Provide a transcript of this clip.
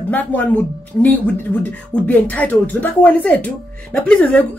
That one would be entitled to. Nataka uelezee tu. Na please.